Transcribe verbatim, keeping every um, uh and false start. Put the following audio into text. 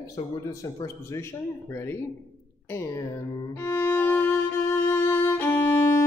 So we'll do this in first position. Ready? And...